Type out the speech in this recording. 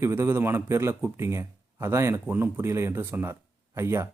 விதவிதமான பேரில் கூப்பிட்டீங்க, அதான் எனக்கு ஒன்றும் புரியல என்று சொன்னார். ஐயா,